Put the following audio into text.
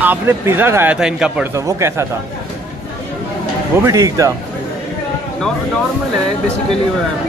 आपने पिज़्ज़ा खाया था इनका परसों, वो कैसा था? वो भी ठीक था? नॉर्मल है बेसिकली।